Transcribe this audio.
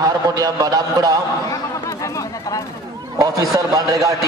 Harmonium बादामगुड़ा officer बनरेगा।